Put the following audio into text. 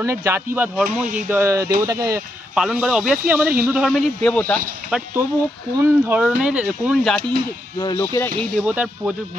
জাতি বা ধর্ম এই দেবতাকে পালন করে। অবভিয়াসলি আমাদের হিন্দু ধর্মেরই দেবতা, বাট তবুও কোন ধরনের কোন জাতির লোকেরা এই দেবতার